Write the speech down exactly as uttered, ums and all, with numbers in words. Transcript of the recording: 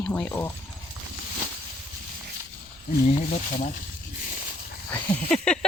หวยออก ไม่หนีให้รถเข้ามา